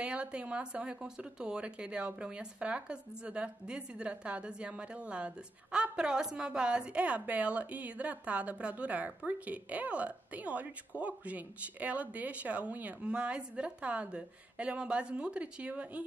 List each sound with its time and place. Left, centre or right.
0.0 s speech: centre